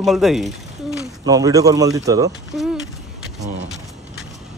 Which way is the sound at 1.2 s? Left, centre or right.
Centre.